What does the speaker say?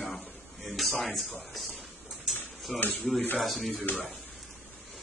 In science class. So it's really fast and easy to write.